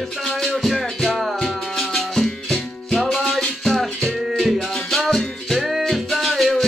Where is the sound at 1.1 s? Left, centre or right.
Centre.